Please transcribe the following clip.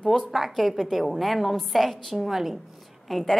Imposto para que o IPTU, né? Nome certinho ali. É interessante.